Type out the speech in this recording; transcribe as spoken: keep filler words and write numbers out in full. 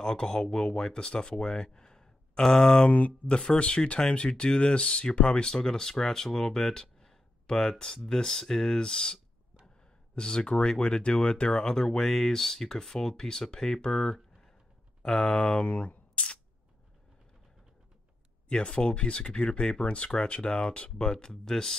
Alcohol will wipe the stuff away. Um, the first few times you do this, you're probably still gonna scratch a little bit, but this is this is a great way to do it. There are other ways. You could fold a piece of paper. Um, yeah, fold a piece of computer paper and scratch it out, but this